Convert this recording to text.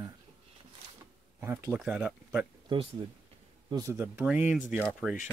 I'll have to look that up, but those are the brains of the operation.